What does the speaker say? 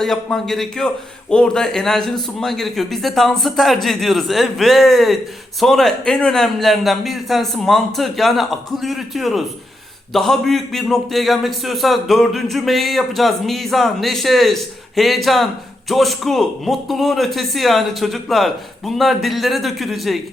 Yapman gerekiyor. Orada enerjini sunman gerekiyor. Biz de dansı tercih ediyoruz. Evet. Sonra en önemlilerinden bir tanesi mantık. Yani akıl yürütüyoruz. Daha büyük bir noktaya gelmek istiyorsa dördüncü M'yi yapacağız. Mizah, neşe, heyecan, coşku, mutluluğun ötesi yani çocuklar. Bunlar dillere dökülecek.